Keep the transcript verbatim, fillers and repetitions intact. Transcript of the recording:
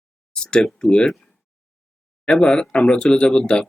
Step two এর। এবার আমরা চলে যাব দ্য.